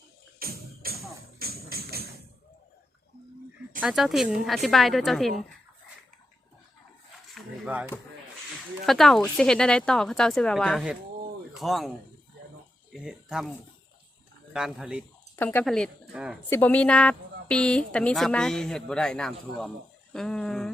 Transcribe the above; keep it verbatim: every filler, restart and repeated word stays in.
เอาเจ้าถิ่นอธิบายด้วยเจ้าถิ่น อธิบาย เขาเจ้าสิเฮ็ดอะไรต่อเขาเจ้าสิแบบว่า เจ้าเห็ดข้องเฮ็ดทำการผลิต ทำการผลิต อ่า สิบ่มีหน้าปีแต่มีสิมา น้าปีเห็ดบ่ได้น้ำท่วม อืม